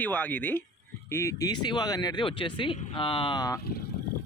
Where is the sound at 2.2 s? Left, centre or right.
Left.